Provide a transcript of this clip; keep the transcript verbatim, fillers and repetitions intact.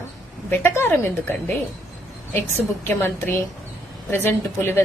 వెటకారం ఎందుకండి? ఎక్స్ ముఖ్యమంత్రి, ప్రజెంట్ పులివెందుల.